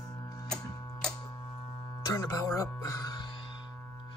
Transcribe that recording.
Turn the power up.